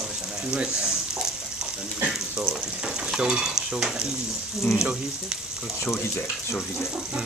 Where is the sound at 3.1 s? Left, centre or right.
Centre.